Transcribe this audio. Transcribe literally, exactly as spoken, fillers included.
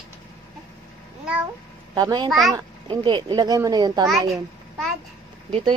No. Tama yan, tama. Hindi, ilagay mo na yun. Tama yun. But Dito.